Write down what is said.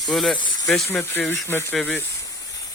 Böyle 5 metre 3 metre bir.